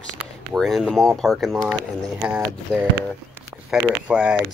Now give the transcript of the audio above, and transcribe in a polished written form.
Were in the mall parking lot, and they had their Confederate flags.